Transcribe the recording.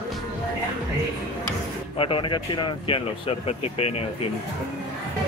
ඔයාට ඕන එකක් තියෙනවා නම් කියන්න ලොස් අර පැත්තේ පේන ඒවා තියෙනවා.